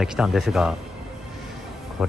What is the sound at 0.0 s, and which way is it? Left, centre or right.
Speech, centre.